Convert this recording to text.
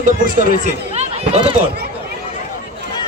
সুন্দর পুরস্কার রয়েছে। অতঃপর।